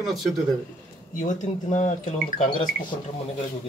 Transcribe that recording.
ನಾವು ಸಿದ್ಧಿದ್ದೇವೆ. ಇವತ್ತಿನ ದಿನ ಕೆಲವೊಂದು ಕಾಂಗ್ರೆಸ್ ಮುಖಂಡರ ಮನೆಗಳಿಗೆ ಹೋಗಿ.